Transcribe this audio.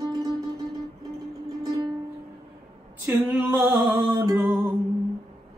Chin ma long.